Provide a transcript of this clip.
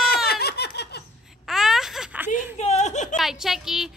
Ah! Bingo! Right, Checky.